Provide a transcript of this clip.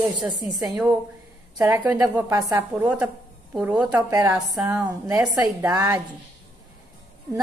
Eu disse assim: Senhor, será que eu ainda vou passar por outra operação nessa idade?